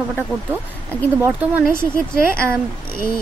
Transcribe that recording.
করতো, কিন্তু বর্তমানে সেক্ষেত্রে এই